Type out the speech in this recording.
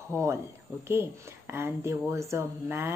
Hall. Okay, and there was a man.